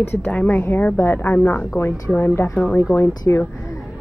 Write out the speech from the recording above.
To dye my hair, but I'm not going to. I'm definitely going to.